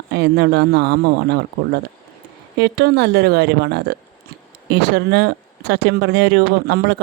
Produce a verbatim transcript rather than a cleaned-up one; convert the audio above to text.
എന്നുള്ള നാമമാണ് അവർക്കുള്ളത്. ഏറ്റവും നല്ലൊരു കാര്യമാണത്. ഈശ്വരന് സത്യം പറഞ്ഞ രൂപം നമ്മൾ.